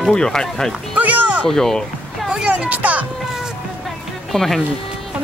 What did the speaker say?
5行、はいはい。 5行。 5行。 5行に来た。この辺に。